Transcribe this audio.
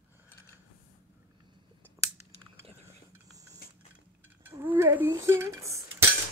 Ready, kids?